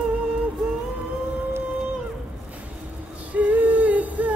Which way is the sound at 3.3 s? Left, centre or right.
Right.